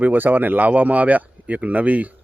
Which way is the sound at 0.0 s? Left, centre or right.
Right.